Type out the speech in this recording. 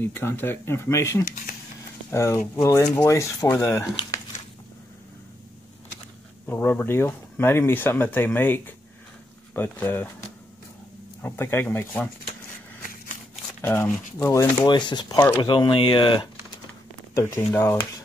Need contact information. Little invoice for the little rubber deal. Might even be something that they make, but I don't think I can make one. Little invoice. This part was only $13.